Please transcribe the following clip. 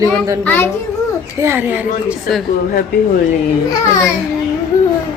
धुलिवंदन बोलो. हे अरे अरे. हॅपी होळी.